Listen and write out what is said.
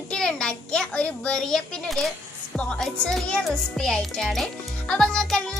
വീട്ടിലുണ്ടാക്കിയ ഒരു ബെറിയപ്പിന്റെ ഒരു ചെറിയ റെസിപ്പി ആയിട്ടാണ്. അപ്പം നിങ്ങൾക്ക്.